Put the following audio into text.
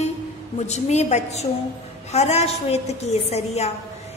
मुझ में बच्चों हरा श्वेत केसरिया।